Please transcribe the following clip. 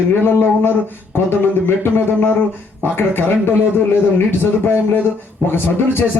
నీళ్ళల్లో ఉన్నారు, కొంతమంది మెట్టు మీద ఉన్నారు. అక్కడ కరెంటు లేదు, లేదా నీటి సదుపాయం లేదు. ఒక సదును చేసిన.